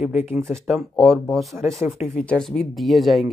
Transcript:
Braking system और बहुत सारे सेफ्टी फीचर्स भी दिए जाएंगे।